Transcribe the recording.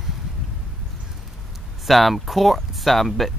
Some